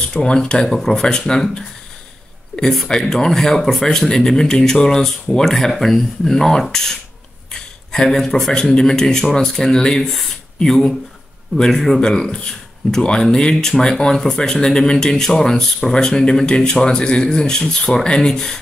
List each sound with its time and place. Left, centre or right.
0.1 s speech: centre
2.5 s speech: centre
7.5 s a sound: centre
8.7 s speech: centre